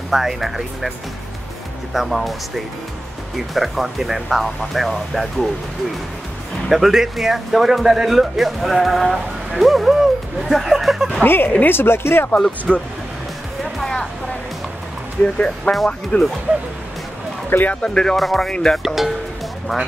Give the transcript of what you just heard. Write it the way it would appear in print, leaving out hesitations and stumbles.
Nah, hari ini nanti kita mau stay di Intercontinental Hotel Dago. Wih. Double date nih ya. Coba dong dadah dulu, yuk. Ini sebelah kiri apa looks good? Dia kayak keren. Dia kayak mewah gitu loh. Kelihatan dari orang-orang yang datang.